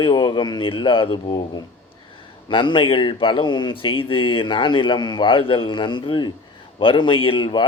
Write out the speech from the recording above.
உபயோகம் இல்லாது போகும். நன்மைகள் பலவும் செய்து நானிலம் வாழ்தல் நன்று. வறுமையில்.